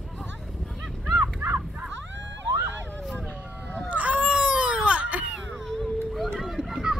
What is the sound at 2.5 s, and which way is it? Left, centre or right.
Vehicle, right.